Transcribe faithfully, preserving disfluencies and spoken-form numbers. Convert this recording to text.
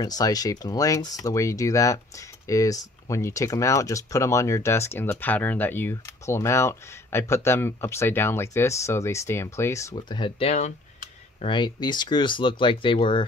Size, shapes, and lengths. The way you do that is when you take them out, just put them on your desk in the pattern that you pull them out. I put them upside down like this so they stay in place with the head down. All right, these screws look like they were